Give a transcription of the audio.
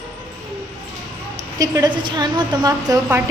तिकडंच छान होतं मागचं पाठी.